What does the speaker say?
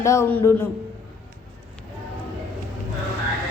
ఉండును.